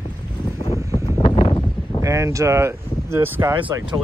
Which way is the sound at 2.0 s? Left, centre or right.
Centre.